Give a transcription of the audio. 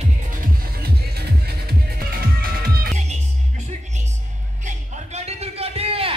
हरकाटी तुरकाटी.